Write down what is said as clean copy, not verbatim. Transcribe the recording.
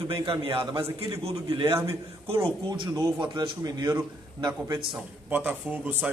Bem encaminhada, mas aquele gol do Guilherme colocou de novo o Atlético Mineiro na competição. Botafogo sai.